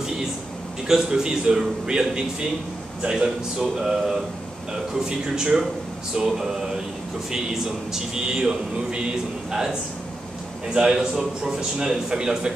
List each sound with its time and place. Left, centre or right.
0.8 s speech: centre